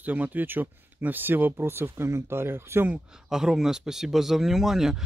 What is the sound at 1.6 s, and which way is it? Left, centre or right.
Speech, right.